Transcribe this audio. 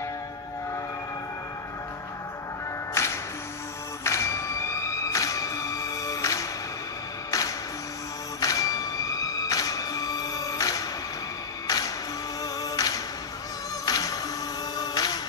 (no speech)